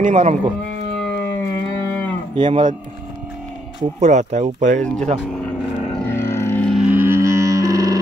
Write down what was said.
नहीं मारा हमको, ये हमारा ऊपर आता है, ऊपर जैसा।